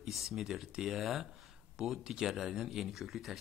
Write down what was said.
ismidir deyə bu digərləri ilə eyni köklük təşkil.